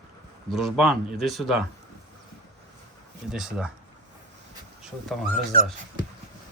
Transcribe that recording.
Дружбан, іди сюди. Іди сюди. Що ти там гризеш?